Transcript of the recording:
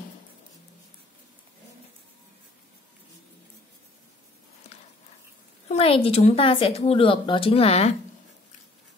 Lúc này thì chúng ta sẽ thu được đó chính là.